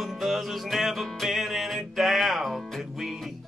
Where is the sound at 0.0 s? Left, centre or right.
Centre.